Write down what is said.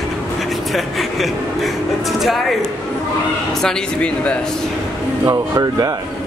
I'm too tired. It's not easy being the best. Oh, heard that.